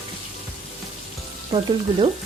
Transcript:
পটলগুলো।